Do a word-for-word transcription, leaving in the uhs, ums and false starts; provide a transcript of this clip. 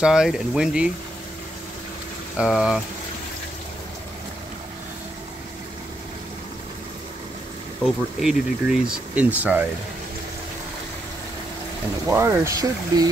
And windy. Uh, over eighty degrees inside. And the water should be